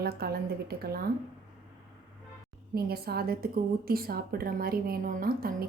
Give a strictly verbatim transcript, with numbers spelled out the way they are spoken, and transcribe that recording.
நல்லா கலந்து விட்டுக்கலாம். நீங்கள் சாதத்துக்கு ஊற்றி சாப்பிட்ற மாதிரி வேணும்னா தண்ணி.